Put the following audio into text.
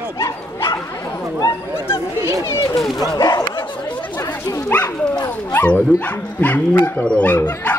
Olha o pipinho, Carol.